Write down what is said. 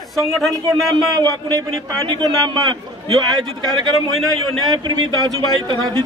सङ्गठनको नाममा वा कुनै पनि पार्टीको नाममा यो आयोजित कार्यक्रम होइन। यो न्यायप्रेमी दाजुभाइ तथा।